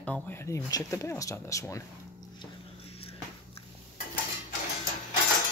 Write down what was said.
Oh wait, I didn't even check the ballast on this one.